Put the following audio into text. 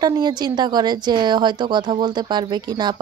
নিয়ে চিন্তা করে যে হয়তো কথা বলতে পারবে কি না।